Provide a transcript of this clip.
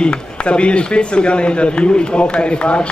Sabine Spitz so gerne interviewe. Ich brauche keine Fragen.